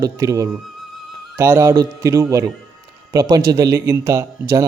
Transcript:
ತಾರಾಡುತ್ತಿರುವರು. ಪ್ರಪಂಚದಲ್ಲಿ ಇಂಥ ಜನ.